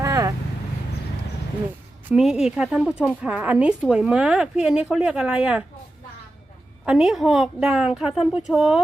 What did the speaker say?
นี่มีอีกค่ะท่านผู้ชมค่ะอันนี้สวยมากพี่อันนี้เขาเรียกอะไรอ่ะ อันนี้หอกด่างค่ะท่านผู้ช